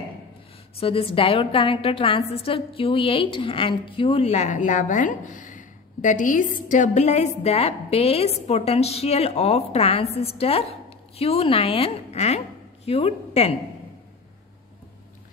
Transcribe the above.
So this diode connected transistor Q8 and Q11, that is stabilize the base potential of transistor Q9 and Q10.